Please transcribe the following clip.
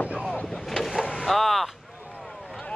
Ah.